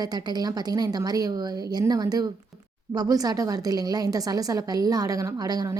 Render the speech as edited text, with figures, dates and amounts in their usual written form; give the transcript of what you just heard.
தட்டைகள்லாம் பார்த்திங்கன்னா இந்த மாதிரி எண்ணெய் வந்து பபுள்ஸ் ஆட்டம் வருது இல்லைங்களா? இந்த சலசலப்பு எல்லாம் அடங்கணும். அடங்கணும்னு.